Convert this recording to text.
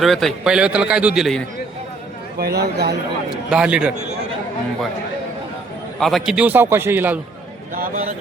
वेत आहे. पहिल्या वेताला काय दूध दिलं हिने? पहिला 10 लिटर. 10 लिटर. बरं, आता किती दिवस अवकाश येईल अजून? 10-12.